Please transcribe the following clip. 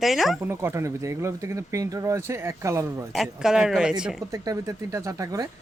তাই না? সম্পূর্ণ কটনের ভিতরে। এগুলোর ভিতরে কিন্তু প্রিন্টও রয়েছে, এক কালারও রয়েছে। এক কালার রয়েছে। এটা প্রত্যেকটার ভিতরে তিনটা চারটা করে।